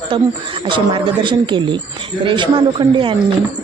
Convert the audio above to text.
उत्तम असे मार्गदर्शन केले. रेश्मा लोखंडे यांनी.